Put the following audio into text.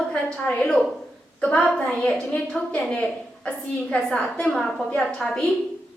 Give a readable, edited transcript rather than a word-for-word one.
ခတ်ထားတယ်လို့ ကမ္ဘာ့ဘဏ်ရဲ့ဒီနေ့ထုတ်ပြန်တဲ့အစီရင်ခံစာအသစ်မှာဖော်ပြထားပြီး။